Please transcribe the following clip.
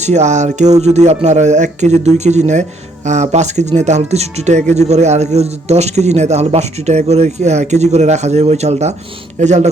আর কেউ যদি আপনার 1 কেজি 2 কেজি নেয়, 5 কেজি নেয় তাহলে 63 টাকা কেজি করে। আর কেউ যদি 10 কেজি নেয় তাহলে 62 টাকা করে কেজি করে রাখা যায় ওই চালটা। এই চালটা।